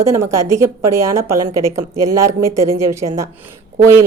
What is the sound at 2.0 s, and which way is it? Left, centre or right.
Speech, centre.